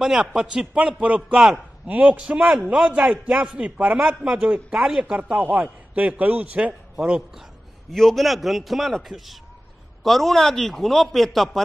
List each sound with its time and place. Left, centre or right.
0.0 s a man's voice: centre
1.9 s a man's voice: centre
7.0 s a man's voice: centre